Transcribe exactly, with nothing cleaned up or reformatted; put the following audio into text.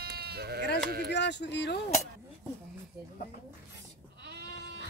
گراشو که بیاشو ایرو.